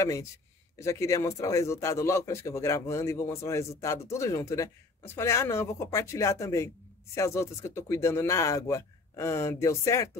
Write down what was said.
Eu já queria mostrar o resultado logo, acho que eu vou gravando e vou mostrar o resultado tudo junto, né? Mas falei, ah, não, eu vou compartilhar também. Se as outras que eu tô cuidando na água deu certo.